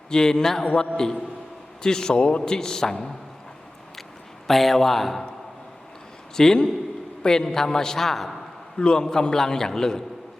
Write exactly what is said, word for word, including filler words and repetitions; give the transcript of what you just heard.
เยนะวัตติ ทิโสทิสัง แปลว่า ศีลเป็นธรรมชาติรวมกำลังอย่างเลิศ